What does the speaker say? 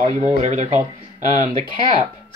whatever they're called. The cap.